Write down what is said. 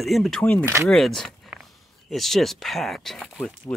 In between the grids, it's just packed with